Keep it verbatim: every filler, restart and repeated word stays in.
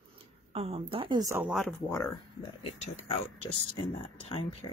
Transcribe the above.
Um, that is a lot of water that it took out just in that time period.